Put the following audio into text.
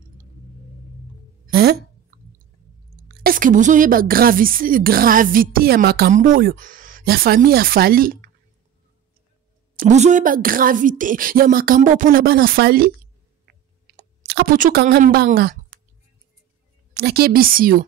Hein? Est-ce que bozoyeba gravité ya makambo oyo ya famille ya Fally? Bozoyeba gravité ya makambo mpona bana Fally? Apo tokanga mbanga, nakebisi yo.